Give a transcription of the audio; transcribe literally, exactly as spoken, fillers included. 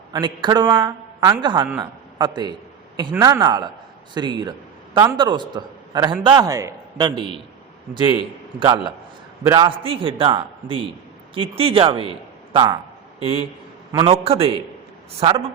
ਅਨਿੱਖੜਵਾਂ ਅੰਗ ਹਨ ਅਤੇ ਇਹਨਾਂ ਨਾਲ ਸਰੀਰ ਤੰਦਰੁਸਤ ਰਹਿੰਦਾ ਹੈ। ਡੰਡੀ। ਜੇ ਗੱਲ ਵਿਰਾਸਤੀ ਖੇਡਾਂ ਦੀ ਕੀਤੀ ਜਾਵੇ ਤਾਂ ਇਹ ਮਨੁੱਖ ਦੇ ਸਰਬ।